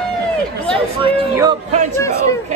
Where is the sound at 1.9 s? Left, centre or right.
Centre.